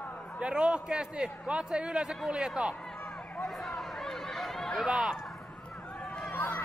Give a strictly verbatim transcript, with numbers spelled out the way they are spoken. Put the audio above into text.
Ja rohkeasti, katse ylös ja kuljeta. Hyvä.